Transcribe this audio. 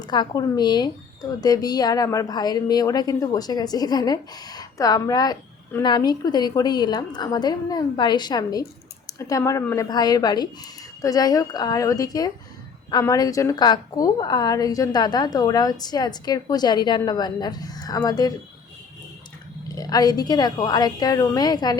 কাকুর মেয়ে, তো দেবী আর আমার ভাইয়ের মেয়ে, ওরা কিন্তু বসে গেছে এখানে। তো আমরা মানে আমি একটু দেরি করেই এলাম, আমাদের মানে বাড়ির সামনেই, এটা আমার মানে ভাইয়ের বাড়ি। তো যাই হোক, আর ওদিকে আমার একজন কাকু আর একজন দাদা, তো ওরা হচ্ছে আজকের পূজারি রান্নাবান্নার আমাদের। আর এদিকে দেখো আর একটা রুমে এখানে।